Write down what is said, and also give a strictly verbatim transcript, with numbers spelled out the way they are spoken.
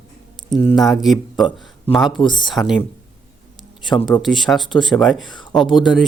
Naguib Mahfuz Sunny. সম্প্রতি স্বাস্থ্যসেবায় অবদানের।